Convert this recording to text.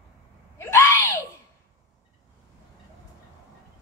Me!